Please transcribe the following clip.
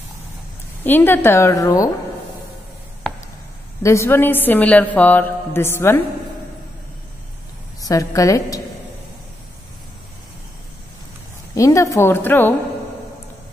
In the third row, this one is similar for this one. Circle it. In the fourth row,